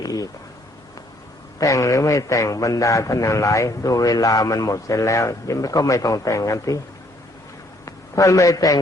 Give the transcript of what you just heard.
อีก แต่งหรือไม่แต่งบรรดาท่านทั้งหลายดูเวลามันหมดเสร็จแล้วยังก็ไม่ต้องแต่งกันที่ ท่านไม่แต่ง